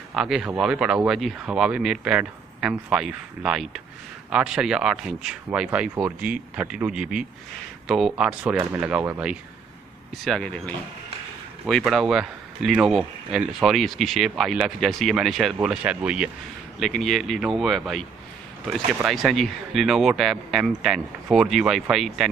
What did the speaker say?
आगे हवावे पड़ा हुआ है जी, Huawei MatePad M5 Lite 8.8 inch WiFi 4G 32 GB, तो 800 रियाल में लगा हुआ है भाई। इससे आगे देख लें, वही पड़ा हुआ है लेनोवो, सॉरी इसकी shape I life जैसी है, मैंने शायद बोला शायद वही है, लेकिन ये लेनोवो है भाई। तो इसके प्राइस हैं जी, Lenovo Tab M10 4G WiFi 10।